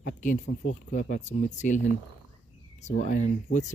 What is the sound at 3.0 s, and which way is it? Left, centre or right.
Speech, left.